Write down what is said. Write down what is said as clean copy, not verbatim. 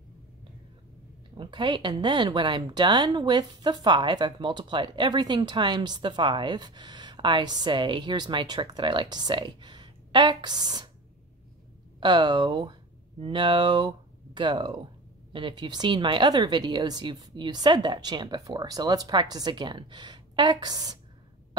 Okay, and then when I'm done with the 5, I've multiplied everything times the 5, I say, here's my trick that I like to say, X, O, no, go. And if you've seen my other videos, you've said that chant before. So let's practice again. X,